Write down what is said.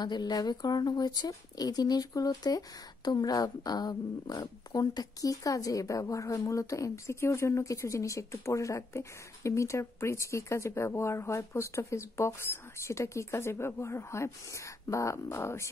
আমাদের ল্যাবে করানো হয়েছে। এই জিনিসগুলোতে তোমরা কোনটা কি কাজে ব্যবহার হয়, মূলত এমসিকিউর জন্য কিছু জিনিস একটু পড়ে রাখবে, যে মিটার ব্রিজ কি কাজে ব্যবহার হয়, post office box সেটা কি কাজে ব্যবহার হয়, বা।